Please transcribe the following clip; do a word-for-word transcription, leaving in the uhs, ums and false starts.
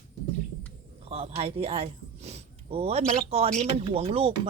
ขออภัยที่ไอ โอ้ยมะละกอนี้มันห่วงลูก